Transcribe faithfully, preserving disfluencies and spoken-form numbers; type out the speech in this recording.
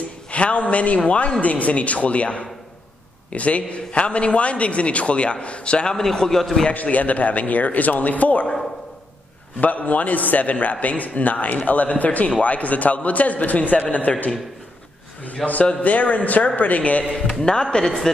How many windings in each chulia? You see? How many windings in each chulia? So how many chuliot do we actually end up having here is only four. But one is seven wrappings, nine, eleven, thirteen. Why? Because the Talmud says between seven and thirteen. So they're interpreting it, not that it's the